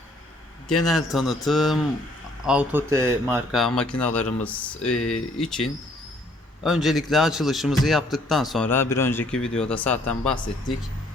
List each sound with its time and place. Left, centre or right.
0.7 s a man's voice: centre
4.9 s speech: centre
5.4 s a man's voice: centre